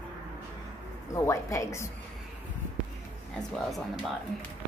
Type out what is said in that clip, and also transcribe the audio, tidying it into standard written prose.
Little white pegs, as well as on the bottom.